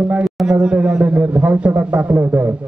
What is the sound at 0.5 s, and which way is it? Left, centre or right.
A man's voice, right.